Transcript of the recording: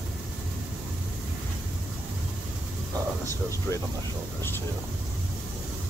Oh, this feels great on the shoulders too.